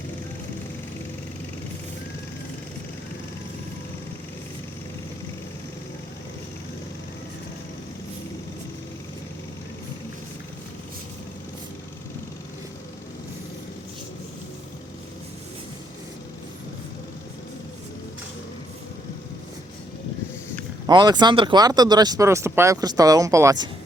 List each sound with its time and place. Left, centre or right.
20.8 s speech: centre